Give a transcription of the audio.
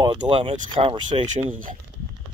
A dilemma, it's conversations.